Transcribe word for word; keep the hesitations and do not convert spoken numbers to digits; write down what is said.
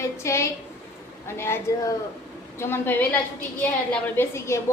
છે અને આજ જમનભાઈ વહેલા છૂટી ગયા એટલે આપણે બેસી ગયા.